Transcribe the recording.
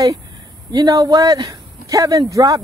You know what? Kevin dropped.